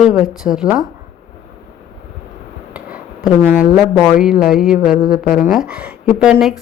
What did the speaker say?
வச்சிடலாம். பாருங்கள், நல்லா பாயில் ஆகி வருது பாருங்கள். இப்போ நெக்ஸ்ட்.